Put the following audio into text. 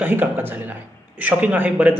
काही कामकाज झालेलं आहे. शॉकिंग आहे बऱ्याच.